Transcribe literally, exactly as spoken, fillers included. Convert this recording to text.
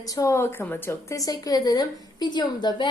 Çok ama çok teşekkür ederim. Videomu da